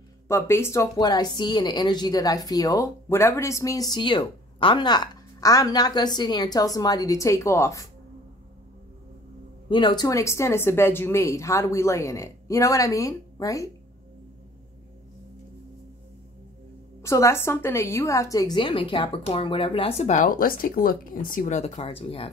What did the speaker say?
But based off what I see and the energy that I feel, whatever this means to you, I'm not going to sit here and tell somebody to take off. You know, to an extent, it's a bed you made. How do we lay in it? You know what I mean? Right? So that's something that you have to examine, Capricorn, whatever that's about. Let's take a look and see what other cards we have.